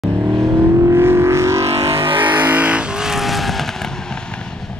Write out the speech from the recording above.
(no speech)